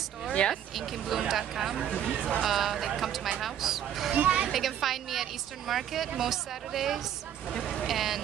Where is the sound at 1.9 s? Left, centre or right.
Left.